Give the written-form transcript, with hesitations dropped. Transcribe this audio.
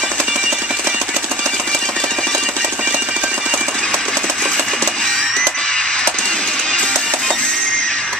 (no speech)